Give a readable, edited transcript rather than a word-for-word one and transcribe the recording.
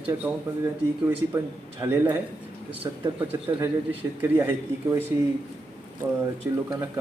अकाउंटमध्ये त्यांची eKYC पण झालेलं आहे. तर 70-75 हजार जे शेतकरी आहेत, eKYC चे लोकांना.